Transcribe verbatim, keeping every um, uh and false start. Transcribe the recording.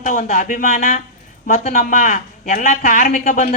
ಒಂದು ಅಭಿಮಾನ ಮತ್ತು ನಮ್ಮ ಎಲ್ಲ ಕಾರ್ಮಿಕ ಬಂಧು.